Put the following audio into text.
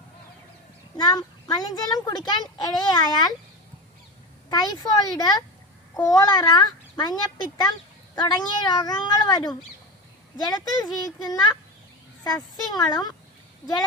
നാം മലിനജലം കുടിക്കാൻ ഇടയായാൽ ടൈഫോയിഡ്, കോളറ, മഞ്ഞപ്പിത്തം തുടങ്ങിയ രോഗങ്ങൾ വരും. ജലത്തിൽ ജീവിക്കുന്ന സസ്യങ്ങളും.